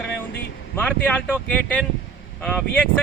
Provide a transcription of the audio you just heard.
ఉంది. Maruti Alto K10 VXI.